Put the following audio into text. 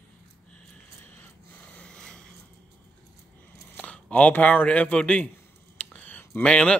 All power to FOD. Man up.